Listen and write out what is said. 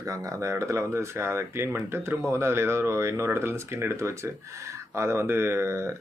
இருக்காங்க. அந்த இடத்துல வந்து அதை க்ளீன் பண்ணிட்டு திரும்ப வந்து அதில் ஏதாவது ஒரு இன்னொரு இடத்துலேருந்து ஸ்கின் எடுத்து வச்சு அதை வந்து.